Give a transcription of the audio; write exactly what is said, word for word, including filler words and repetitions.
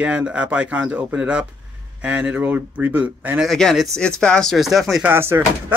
Again, the app icon to open it up, and it will reboot. And again, it's, it's faster. It's definitely faster.